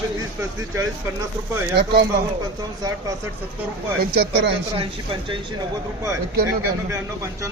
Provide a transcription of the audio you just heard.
30, 35, 40, 50 रुपये, 51, 52, 55, 60, 65, 70 रुपये, 75, 80, 80, 85, 90 रुपये, 91, 91, 92, 95.